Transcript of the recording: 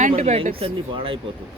Antibiotics. అన్ని పాడైపోతుంది.